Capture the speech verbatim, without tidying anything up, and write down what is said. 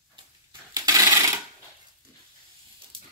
(no speech)